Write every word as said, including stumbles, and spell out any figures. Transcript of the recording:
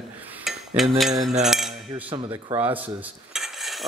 And then uh, here's some of the crosses.